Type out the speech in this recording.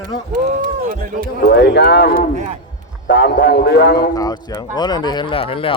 สวยงาม ตามท้องเรื่อง ขาวเฉียง โอ้ นั่นดิ เห็นแล้ว เห็นแล้ว